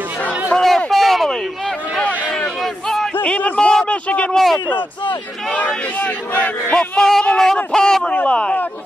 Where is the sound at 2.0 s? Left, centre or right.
Left.